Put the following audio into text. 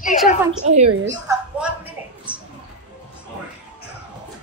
I'm trying to find. Oh, here he is. You have 1 minute.